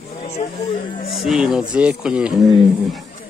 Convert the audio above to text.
Sino, zekonje.